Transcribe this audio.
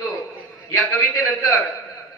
या कवितेनंतर.